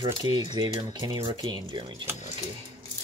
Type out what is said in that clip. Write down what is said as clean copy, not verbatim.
Rookie, Xavier McKinney rookie, and Jeremy Chinn rookie.